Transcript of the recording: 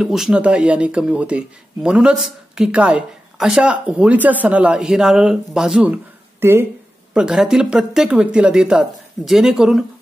उष्णता याने कमी होते. म्हणूनच की काय अशा होळीच्या सणाला हे नारळ भाजून ते घरातील प्रत्येक व्यक्तीला देतात, जेणेकरून.